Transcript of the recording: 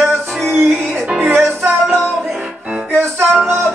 Yes, I love it. Yes, I love.